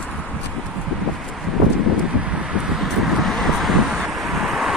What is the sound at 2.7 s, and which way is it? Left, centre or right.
Vehicle, centre.